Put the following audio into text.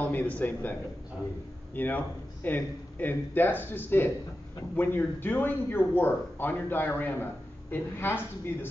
Me the same thing. You know? And that's just it. When you're doing your work on your diorama, it has to be the